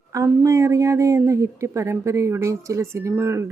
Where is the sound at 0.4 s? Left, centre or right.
Right.